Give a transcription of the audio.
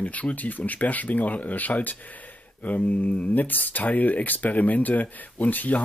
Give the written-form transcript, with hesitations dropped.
Schultief- und Sperrschwinger Schalt Netzteil-Experimente und hier